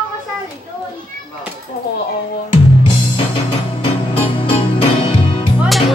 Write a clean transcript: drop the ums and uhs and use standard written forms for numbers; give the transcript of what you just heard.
Kasali doon. Oo.